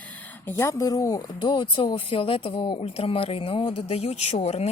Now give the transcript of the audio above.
Я беру до цього фіолетового ультрамарину, додаю чорний.